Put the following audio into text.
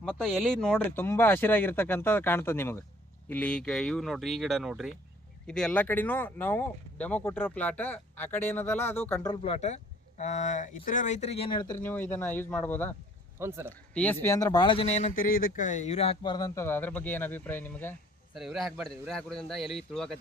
ಮತ್ತು ಎಲೆ ನೋಡ್ರಿ, ತುಂಬ ಹಸಿರಾಗಿರ್ತಕ್ಕಂಥ ಕಾಣ್ತದೆ ನಿಮಗೆ. ಇಲ್ಲಿ ಈಗ ಇವು ನೋಡ್ರಿ, ಈ ಗಿಡ ನೋಡ್ರಿ, ಇದು ಎಲ್ಲ ಕಡೆನೂ ನಾವು ಡೆಮೋ ಕೊಟ್ಟಿರೋ ಪ್ಲಾಟ್. ಆ ಕಡೆ ಏನದಲ್ಲ ಅದು ಕಂಟ್ರೋಲ್ ಪ್ಲಾಟ್. ಇತರೆ ರೈತರಿಗೆ ಏನು ಹೇಳ್ತೀರಿ ನೀವು, ಇದನ್ನ ಯೂಸ್ ಮಾಡ್ಬೋದಾ? ಹ್ಞೂ ಸರ್. TSP ಅಂದ್ರೆ ಭಾಳ ಜನ ಏನಂತೀರಿ, ಇದಕ್ಕೆ ಯೂರಿಯಾ ಹಾಕ್ಬಾರ್ದು ಅಂತದ, ಅದ್ರ ಬಗ್ಗೆ ಏನು ಅಭಿಪ್ರಾಯ ನಿಮಗೆ? ಸರ್, ಯೂರಿಯಾ ಹಾಕ್ಬಾರ್ದು. ಯೂರಿಯಾ ಹಾಕೋದ್ರಿಂದ ಎಲೆ ತುಳುವಾಕತ್ರಿ.